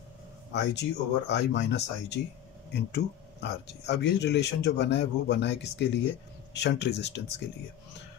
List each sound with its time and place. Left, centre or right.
0.5 s speech: left